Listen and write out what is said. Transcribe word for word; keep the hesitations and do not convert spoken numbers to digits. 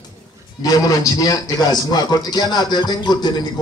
Ndiye muno engineer egasi mwako kiana atete ngoteneni.